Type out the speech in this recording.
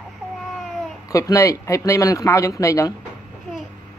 ខូចភ្នែកហើយភ្នែកមិនខ្មៅចឹងភ្នែកហ្នឹង។